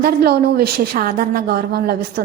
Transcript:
అందరిలోనూ విశేష ఆదరణ, గౌరవం లభిస్తుంది.